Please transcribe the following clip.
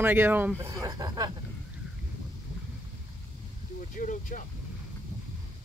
When I get home. Do a judo chop.